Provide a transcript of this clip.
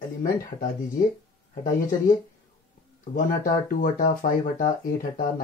element हटा दीजिए, हटाइए, चलिए 1 हटा, 2 हटा, 5 हटा, 8 हटा,